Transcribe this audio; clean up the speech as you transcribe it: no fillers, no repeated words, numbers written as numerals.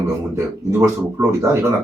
명문대, University of Florida 이런.